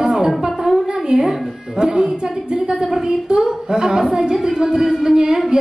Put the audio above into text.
Sekitar 4 tahunan ya. Iya, betul. Jadi cantik jelita seperti itu, apa saja treatment-treatmentnya? Biar